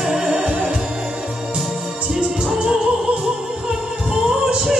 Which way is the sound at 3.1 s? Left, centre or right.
Right.